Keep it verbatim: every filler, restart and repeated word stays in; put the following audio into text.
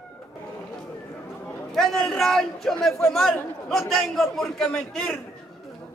En el rancho me fue mal, no tengo por qué mentir.